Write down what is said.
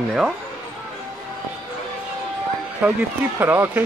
있네요. 혈기 프리파라.